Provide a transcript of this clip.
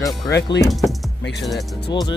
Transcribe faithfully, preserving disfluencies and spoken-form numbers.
Up correctly. Make sure that the tools are